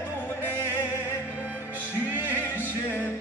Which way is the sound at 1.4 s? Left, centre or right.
Right.